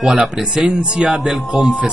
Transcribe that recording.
o a la presencia del confesor.